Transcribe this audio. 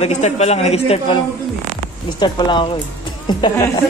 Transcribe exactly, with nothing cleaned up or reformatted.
Nag-start pa lang, nag-start pa lang. Nag-start pa lang ako eh.